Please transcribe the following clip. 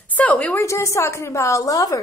So, we were just talking about lovers.